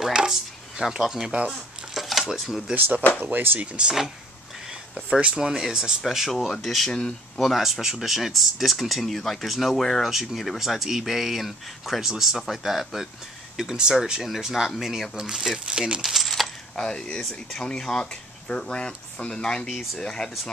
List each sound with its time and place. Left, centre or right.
0.1 s speech: centre
2.0 s a sound: centre
2.3 s speech: centre
2.7 s speech: right
4.9 s speech: right
6.0 s speech: centre
6.9 s speech: centre
7.3 s speech: centre
16.0 s coin: centre
16.7 s speech: centre